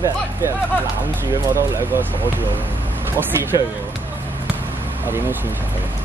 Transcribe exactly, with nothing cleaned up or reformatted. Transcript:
俾人俾人攬住咁，我都兩個鎖住我，我試出去喎。我點樣算出去？